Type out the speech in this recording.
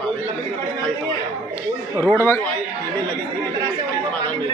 लेकिन अब स्थायी समाधान हो गया। रोड टीमें लगी थी लेकिन स्थायी समाधान नहीं।